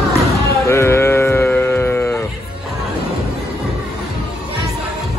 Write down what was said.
Boo.